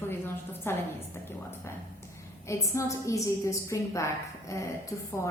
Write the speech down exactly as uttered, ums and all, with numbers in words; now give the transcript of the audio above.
Powiedzą, że to wcale nie jest takie łatwe. It's not easy to spring back uh, to form.